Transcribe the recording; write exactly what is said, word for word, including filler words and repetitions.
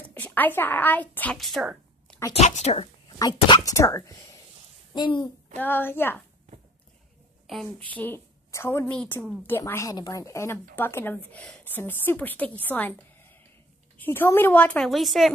I, I text her. I text her. I text her. Then, uh, yeah. And she told me to dip my head in a, in a bucket of some super sticky slime. She told me to watch my least favorite.